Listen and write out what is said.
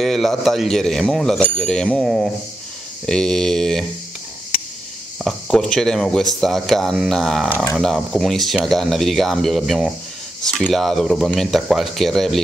La taglieremo e accorceremo questa canna, una comunissima canna di ricambio che abbiamo sfilato probabilmente a qualche replica.